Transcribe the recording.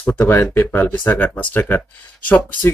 করতে পারেন, PayPal, visa card, master card সবকিছু।